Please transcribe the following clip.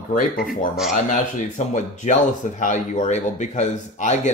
Great performer. I'm actually somewhat jealous of how you are able, because I get